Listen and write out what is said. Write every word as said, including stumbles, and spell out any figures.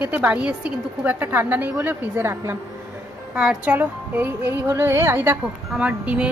খেতে বাড়ি এসেছি, কিন্তু খুব একটা ঠান্ডা নেই বলে ফ্রিজে রাখলাম। আর চলো এই এই হলো এ, এই দেখো আমার ডিমের।